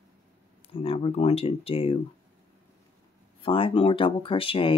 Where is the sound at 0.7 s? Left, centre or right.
Left.